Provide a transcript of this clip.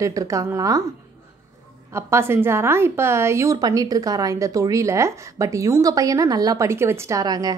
இருக்காங்களாம். அப்பா செஞ்சாராம், இப்போ இவர் பண்ணிட்டு இருக்காராம் இந்த தொழிலை. பட் இவங்க பையனை நல்லா படிக்க வச்சுட்டாராங்க.